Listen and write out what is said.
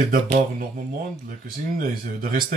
D'abord, normalement, la cuisine de rester.